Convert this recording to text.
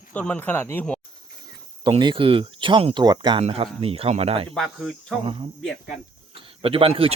ต้นมันขนาดนี้หัว ตรงนี้คือช่องตรวจการนะครับ นี่เข้ามาได้ ปัจจุบันคือช่องเบียดกัน ปัจจุบันคือ